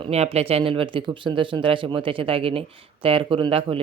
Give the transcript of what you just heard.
मी आपल्या चॅनलवरती खूप सुंदर सुंदर असे मोत्याचे दागिने तयार करून दाखवले.